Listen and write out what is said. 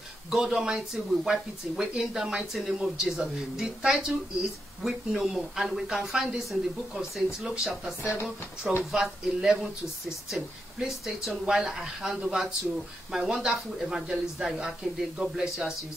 God Almighty will wipe it away in the mighty name of Jesus. Amen. The title is Weep No More, and we can find this in the book of St. Luke chapter 7 from verse 11 to 16. Please stay tuned while I hand over to my wonderful evangelist Dayo Akinde. God bless you as you.